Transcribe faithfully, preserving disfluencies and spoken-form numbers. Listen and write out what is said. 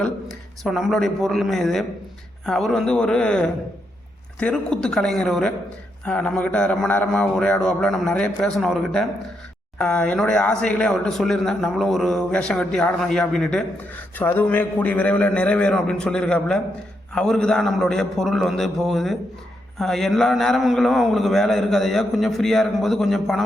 So நம்மளுடைய பொருளுமே இது. அவர் வந்து ஒரு தெருக்கூத்து கலைஞர். அவர் நம்மக்கிட்ட ரொம்ப நேரமாக உரையாடுவாப்புல. நம்ம நிறைய பேசணும் அவர்கிட்ட. என்னுடைய ஆசைகளையும் அவர்கிட்ட சொல்லியிருந்தேன், நம்மளும் ஒரு வேஷம் கட்டி ஆடணும் ஐயா அப்படின்ட்டு. ஸோ அதுவுமே கூடிய விரைவில் நிறைவேறும் அப்படின்னு சொல்லியிருக்காப்புல. அவருக்கு தான் நம்மளுடைய பொருள் வந்து போகுது. எல்லா நேரங்களும் அவங்களுக்கு வேலை இருக்காது ஐயா. கொஞ்சம் ஃப்ரீயாக இருக்கும்போது கொஞ்சம் பணம்.